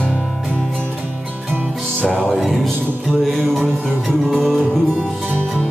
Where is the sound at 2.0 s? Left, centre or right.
Left.